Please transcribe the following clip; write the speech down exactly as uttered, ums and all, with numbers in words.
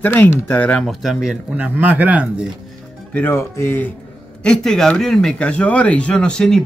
treinta gramos también, unas más grandes. Pero eh, este Gabriel me cayó ahora y yo no sé ni